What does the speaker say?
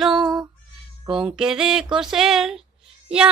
Con que de coser.